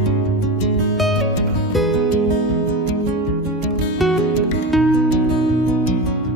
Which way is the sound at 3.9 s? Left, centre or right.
Centre.